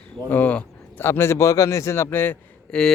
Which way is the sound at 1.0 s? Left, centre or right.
Left.